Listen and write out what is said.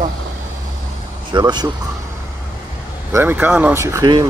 של השוק. ומכאן ממשיכים.